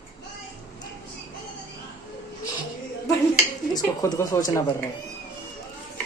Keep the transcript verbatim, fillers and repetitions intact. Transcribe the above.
इसको खुद को सोचना पड़ रहा है।